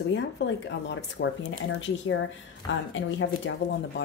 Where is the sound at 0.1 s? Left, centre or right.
Left.